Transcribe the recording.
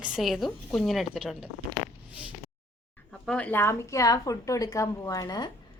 Mix ചെയ്തു, കുഞ്ഞിനെടുത്തിട്ടുണ്ട്. അപ്പോൾ ലാമിക്ക് ആ ഫുഡ് കൊടുക്കാൻ പോവാണ്.